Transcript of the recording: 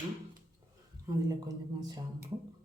அதில் கொஞ்சமாக ஷாம்பு.